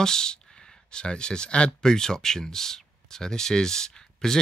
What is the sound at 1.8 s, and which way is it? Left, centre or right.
Speech, centre.